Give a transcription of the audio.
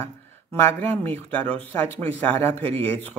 მაგრამ მიხვდა, რომ საჭმლის არაფერი ეცხო.